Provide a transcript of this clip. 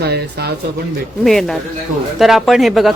आहे, 6चा पण भेटतो. मिळणार. हो. तर आपण हे बघा.